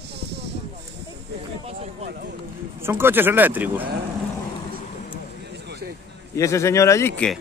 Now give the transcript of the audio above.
Son coches eléctricos. ¿Y ese señor allí qué?